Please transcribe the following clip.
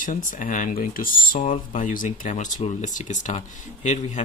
And I'm going to solve by using Cramer's rule. Let's take a start. Here we have